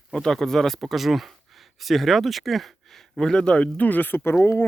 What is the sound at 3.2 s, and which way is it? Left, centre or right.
Speech, centre.